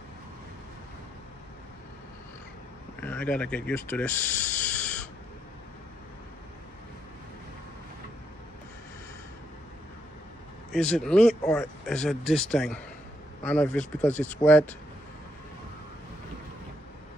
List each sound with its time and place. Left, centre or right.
3.0 s speech: centre
10.7 s speech: centre